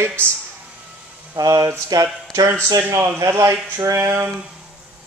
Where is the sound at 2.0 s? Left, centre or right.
Right.